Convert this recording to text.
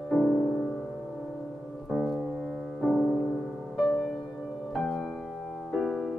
(no speech)